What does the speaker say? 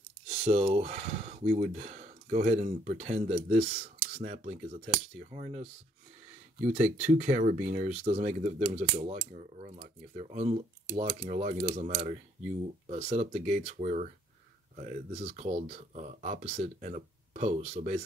So we would go ahead and pretend that this Snaplink is attached to your harness. You would take two carabiners. Doesn't make a difference if they're locking or unlocking. If they're unlocking or locking, doesn't matter. You set up the gates where this is called opposite and opposed. So basically,